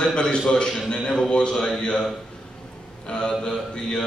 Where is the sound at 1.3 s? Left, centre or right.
Left.